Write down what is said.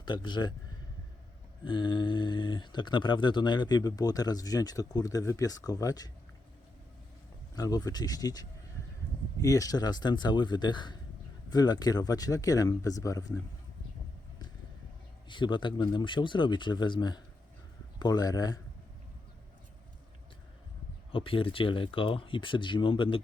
Także tak naprawdę to najlepiej by było teraz wziąć to kurde, wypiaskować albo wyczyścić i jeszcze raz ten cały wydech wylakierować lakierem bezbarwnym. I chyba tak będę musiał zrobić, że wezmę polerę, opierdzielę go i przed zimą będę